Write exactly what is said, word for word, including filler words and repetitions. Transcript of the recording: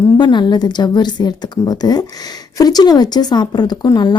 ரொம்ப நல்லது ஜவ்வரிசி எடுத்துக்கும் போது. ஃப்ரிட்ஜில் வச்சு சாப்பிட்றதுக்கும் நல்லா.